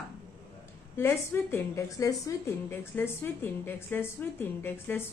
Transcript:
Less with index, less with index, less with index, less with index, less.